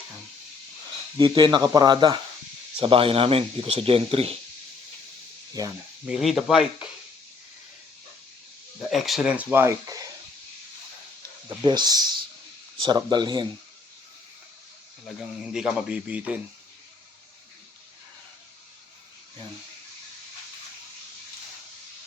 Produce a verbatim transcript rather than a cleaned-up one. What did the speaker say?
Yan. Dito yung nakaparada sa bahay namin, dito sa Gentry. Yan. Merida bike. The excellence bike. The best. Sarap dalhin. Talagang hindi ka mabibitin. Yan.